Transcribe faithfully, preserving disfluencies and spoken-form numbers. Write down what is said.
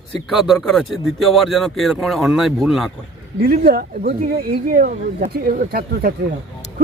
শিক্ষার দরকার আছে, দ্বিতীয়বার যেন কেউ এরকম অন্যায় ভুল না করে। দিলীপ দা, বলছি যে এই যে ছাত্রছাত্রীরা।